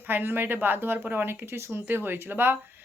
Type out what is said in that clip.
Final মেরিটে বাদ হওয়ার পরে অনেক কিছুই শুনতে হয়েছিল বা।